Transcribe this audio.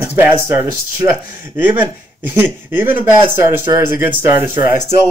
A bad Star Destroyer. Even a bad Star Destroyer is a good Star Destroyer. I still